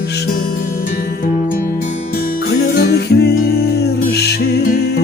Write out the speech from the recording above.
Кольорових віршів.